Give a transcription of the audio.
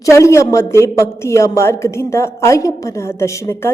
ಚಳಿಯ ಮಧ್ಯೆ ಭಕ್ತಿಯ ಮಾರ್ಗದಿಂದ ಅಯ್ಯಪ್ಪನ ದರ್ಶನಕ್ಕಾಗಿ.